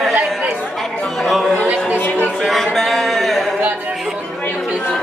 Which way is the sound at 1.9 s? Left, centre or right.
Left.